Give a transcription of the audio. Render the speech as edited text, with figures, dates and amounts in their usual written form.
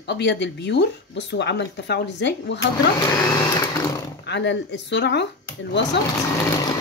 الأبيض ال pure. بصوا عمل تفاعل إزاي. وهضرب على السرعة الوسط.